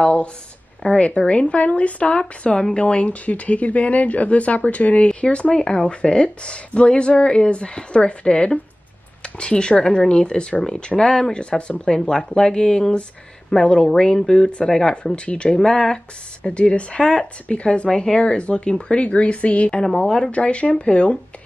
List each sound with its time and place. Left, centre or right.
0.0 s a woman's voice: left